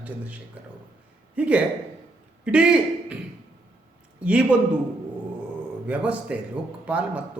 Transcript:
ಚಂದ್ರಶೇಖರ್ ಅವರು. ಹೀಗೆ ಇಡೀ ಈ ಒಂದು ವ್ಯವಸ್ಥೆ ಲೋಕಪಾಲ್ ಮತ್ತು